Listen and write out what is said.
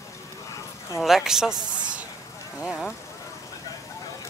Een Lexus. Ja.